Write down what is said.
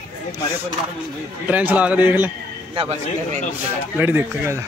Train चला के देख ले। ना बस गाड़ी देख के।